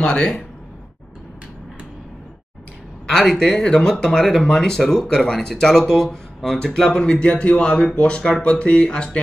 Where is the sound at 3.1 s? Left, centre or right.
Centre.